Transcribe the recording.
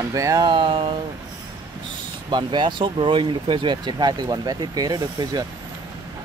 Bản vẽ shop drawing được phê duyệt, triển khai từ bản vẽ thiết kế đã được phê duyệt.